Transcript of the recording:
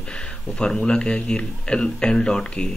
वो फार्मूला क्या है, ये एल डॉट के।